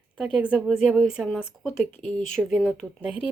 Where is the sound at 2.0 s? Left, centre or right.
Centre.